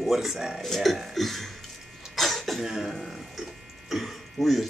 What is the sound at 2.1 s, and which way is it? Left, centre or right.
Cough, centre.